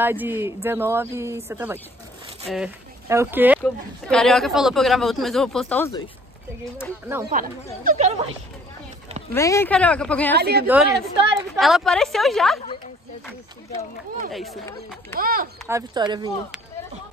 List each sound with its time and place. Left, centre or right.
0.0 s speech: centre
7.2 s speech: right
9.3 s speech: centre
10.3 s speech: right
10.7 s speech: centre
14.3 s speech: centre
15.1 s speech: right
15.7 s speech: centre